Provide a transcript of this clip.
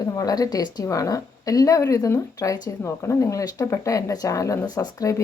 ഇത് വളരെ ടേസ്റ്റിയുമാണ്. എല്ലാവരും ഇതൊന്ന് ട്രൈ ചെയ്ത് നോക്കണം. നിങ്ങൾ ഇഷ്ടപ്പെട്ട എന്റെ ചാനലൊന്ന് സബ്സ്ക്രൈബ്.